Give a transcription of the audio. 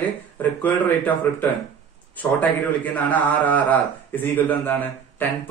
Required rate of return short ആക്കിയിട്ട് വിളിക്കുന്നതാണ് RRR is equal to എന്താണ്? 10.